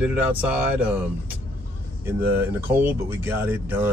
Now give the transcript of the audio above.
Did it outside in the cold, but we got it done.